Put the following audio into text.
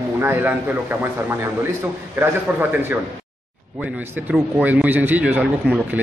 Un adelanto de lo que vamos a estar manejando. Listo, gracias por su atención. Bueno, este truco es muy sencillo, es algo como lo que le